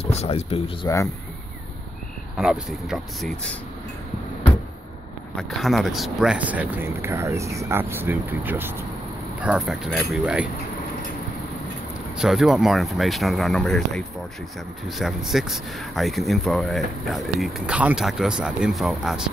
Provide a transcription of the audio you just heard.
Size boot as well. And obviously you can drop the seats. I cannot express how clean the car is. It's absolutely just perfect in every way. So if you want more information on it, our number here is 8437276, or you can contact us at info at